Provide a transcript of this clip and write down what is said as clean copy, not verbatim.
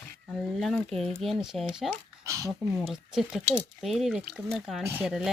നല്ലോണം കഴുകിയതിന് ശേഷം നമുക്ക് മുറിച്ചിട്ടിട്ട് ഉപ്പേരി വെക്കുന്നത് കാണിച്ചു തരല്ലേ.